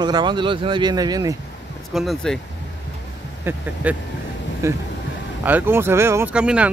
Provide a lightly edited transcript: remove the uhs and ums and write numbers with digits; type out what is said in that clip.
Grabando y luego dicen, ahí viene, ahí viene. Escóndanse. A ver cómo se ve, vamos caminando.